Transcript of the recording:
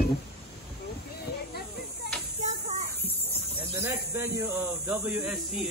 And the next venue of WSC.